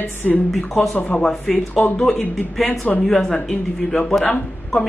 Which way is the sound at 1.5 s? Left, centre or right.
Left.